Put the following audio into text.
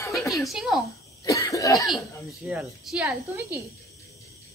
তুমি কি সিংহ? তুমি কি? আমি শিয়াল। শিয়াল। তুমি কি?